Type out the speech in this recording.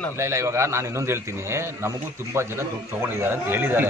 ಇಲ್ಲ ಇಲ್ಲ, ಇವಾಗ ನಾನು ಇನ್ನೊಂದು ಹೇಳ್ತೀನಿ, ನಮಗೂ ತುಂಬಾ ಜನ ದುಡ್ಡು ತಗೊಂಡಿದ್ದಾರೆ ಅಂತ ಹೇಳಿದ್ದಾರೆ.